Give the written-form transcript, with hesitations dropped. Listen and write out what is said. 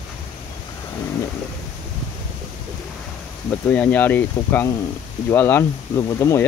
Ini sebetulnya nyari tukang jualan belum ketemu ya.